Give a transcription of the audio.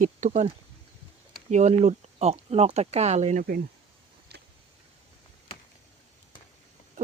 ผิดทุกคน โยนหลุดออกนอกตะกร้าเลยนะเพน